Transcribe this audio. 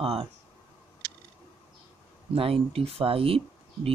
R, 95.